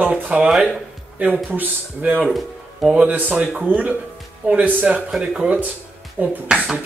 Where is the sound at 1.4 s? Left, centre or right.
Right.